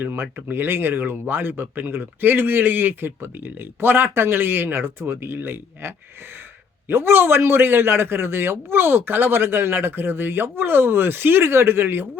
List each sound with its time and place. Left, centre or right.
0.0 s speech: right